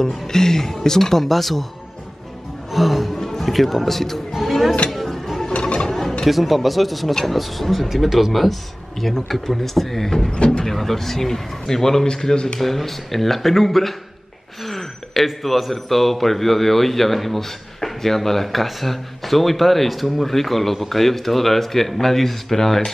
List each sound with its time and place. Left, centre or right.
0.3 s speech: centre
2.7 s music: centre
3.3 s speech: centre
4.3 s a sound: centre
5.5 s mechanisms: left
5.8 s a sound: centre
6.2 s a man's voice: centre
10.3 s speech: left
10.6 s speech: centre; by 12.4 s left
12.5 s a man's voice: centre
14.6 s throat clearing: centre
15.2 s a man's voice: centre